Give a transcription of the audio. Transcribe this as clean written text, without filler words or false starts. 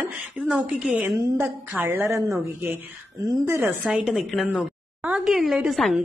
ഇത് നോക്കിക്കേ, എന്താ കളറെന്ന് നോക്കിക്കേ, എന്ത് രസമായിട്ട് നിൽക്കണമെന്ന് നോക്കി. ആകെയുള്ളൊരു.